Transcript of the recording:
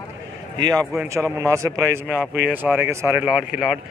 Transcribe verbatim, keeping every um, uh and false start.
ये आपको इंशाल्लाह मुनासिब प्राइस में आपको ये सारे के सारे लाट की लाट।